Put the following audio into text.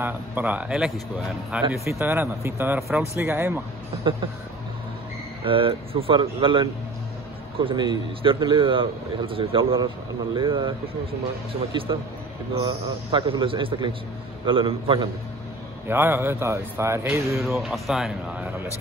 Bara eiginlega ekki sko, en það er mjög fínt að vera hérna, fínt að vera frjáls líka heima. Þú færð verðlaun, komst inn í stjörnuliðið af, ég held að séu þjálfarar annarra liða eða eitthvað svona sem að kýst það. Hvernig að taka svoleiðis einstaklingsverðlaunum fagnandi? Já, auðvitað, það er heiður og allt það, en ég meina, það er alveg.